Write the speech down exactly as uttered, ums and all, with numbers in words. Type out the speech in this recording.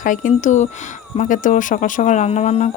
খাই, কিন্তু আমাকে তো সকাল সকাল রান্নাবান্না।